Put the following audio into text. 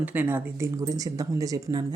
నేను అది దీని గురించి ఇంతకుముందే చెప్పినాను.